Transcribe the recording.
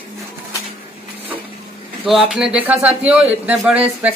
तो आपने देखा साथियों, इतने बड़े।